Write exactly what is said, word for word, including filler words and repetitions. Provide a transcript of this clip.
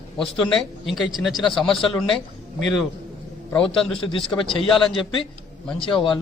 వస్తున్నాయి, ఇంకా ఈ చిన్న చిన్న సమస్యలు ఉన్నాయి, మీరు ప్రభుత్వం దృష్టికి తీసుకుపోయి చెయ్యాలని చెప్పి మంచిగా వాళ్ళు.